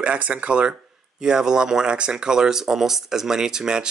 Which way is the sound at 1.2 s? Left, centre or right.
Centre.